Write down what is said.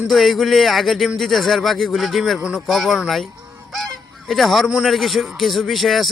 কিন্তু এইগুলি আগে ডিম দিতেছে আর বাকিগুলি ডিমের কোনো খবর নাই। এটা হরমোনের কিছু কিছু বিষয় আছে।